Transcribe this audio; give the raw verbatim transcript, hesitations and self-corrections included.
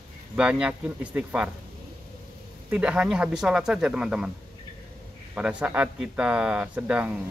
Banyakin istighfar. Tidak hanya habis sholat saja teman-teman. Pada saat kita sedang